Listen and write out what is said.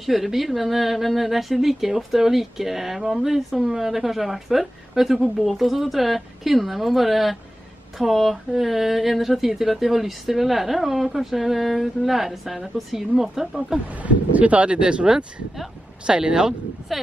Kjøre bil, men det er ikke like ofte og like vanlig som det kanskje har vært før. Og jeg tror på båt også, så tror jeg kvinnene må bare ta initiativ til at de har lyst til å lære, og kanskje lære seg det på sin måte. Skal vi ta et lite eksperiment? Ja. Seile inn i havn?